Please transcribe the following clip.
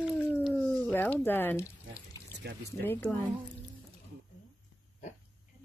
Well done. Yeah, it's got this Big one.